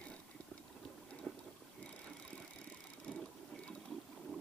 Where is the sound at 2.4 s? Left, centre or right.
Centre.